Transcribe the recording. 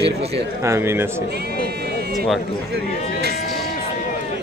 امين اسيدي، تبارك الله.